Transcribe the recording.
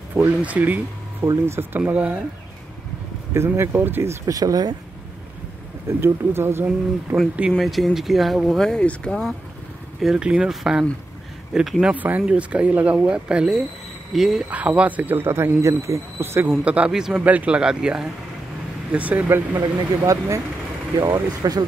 Folding सीढ़ी, folding system लगा है। इसमें एक और चीज़ स्पेशल है जो 2020 में चेंज किया है, वो है इसका air cleaner fan. Air cleaner fan जो इसका ये लगा हुआ है, पहले ये हवा से चलता था इंजन के, उससे घूमता था। अभी इसमें बेल्ट लगा दिया है, जिससे बेल्ट में लगने के बाद में ये और स्पेशल।